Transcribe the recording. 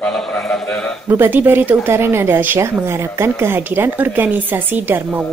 Bupati Barito Utara Nadalsyah mengharapkan kehadiran organisasi Dharma